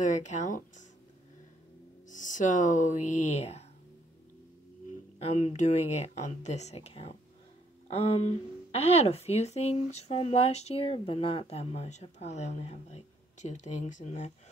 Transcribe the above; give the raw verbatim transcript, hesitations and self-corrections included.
Accounts. So yeah, I'm doing it on this account. Um, I had a few things from last year, but not that much. I probably only have like two things in there.